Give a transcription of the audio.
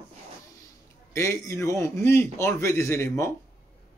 Et ils ne vont ni enlever des éléments,